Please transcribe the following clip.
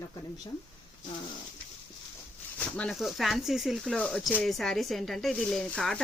ఒక్క నిమిషం. మనకు ఫ్యాన్సీ సిల్క్లో వచ్చే శారీస్ ఏంటంటే ఇది కాటన్.